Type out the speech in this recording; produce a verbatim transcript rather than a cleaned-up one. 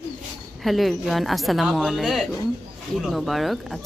Hello everyone, আসসালামু আলাইকুম, ঈদ মোবারক।